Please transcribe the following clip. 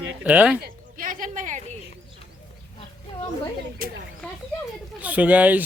હે? So guys.